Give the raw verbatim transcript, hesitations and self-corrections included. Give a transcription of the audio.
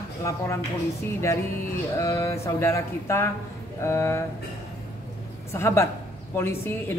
Laporan polisi dari eh, saudara kita, eh, sahabat polisi.